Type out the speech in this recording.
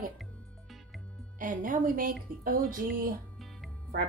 And now we make the OG.